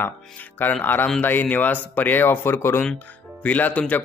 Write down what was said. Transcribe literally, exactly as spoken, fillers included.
कारण आरामदायी निवास पर्याय ऑफर करून व्हिला तुमच्या.